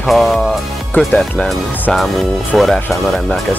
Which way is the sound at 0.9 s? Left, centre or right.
Left.